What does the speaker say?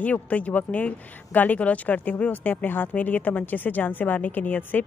ही उक्त युवक ने गाली गलौज करते हुए उसने अपने हाथ में लिए तमंचे से जान से मारने की नीयत से।